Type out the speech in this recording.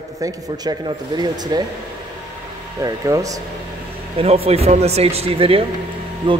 Thank you for checking out the video today. There it goes. And hopefully from this HD video, you will